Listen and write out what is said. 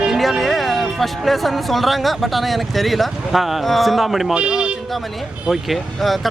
இந்தியாவிலேயே ஃபர்ஸ்ட் பிளேஸ்ன்னு சொல்கிறாங்க. பட் ஆனால் எனக்கு தெரியல. சிந்தாமணி மாடு. சிந்தாமணி. ஓகே.